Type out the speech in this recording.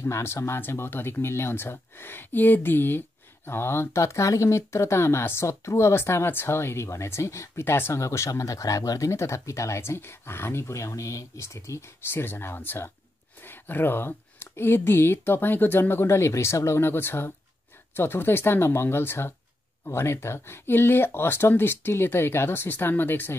मान सम्मान चाहिँ बहुत अधिक मिल्ने हुन्छ। यदि तत्कालिक मित्रतामा शत्रु अवस्थामा छ यदि भने चाहिँ पितासँगको सम्बन्ध खराब गरिदिने तथा पितालाई चाहिँ हानि पुर्याउने स्थिति सिर्जना हुन्छ। र यदि तपाईँको जन्मकुण्डली वृषभ लग्नको छ, चतुर्थ स्थानमा मङ्गल छ भने त यसले अष्टम दृष्टिले त एकादश स्थानमा देख्छ।